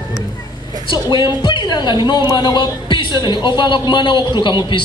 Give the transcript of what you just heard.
So wempulira nga nina omwana wa P7, ovanga ku mwana wo okutuuka mu P.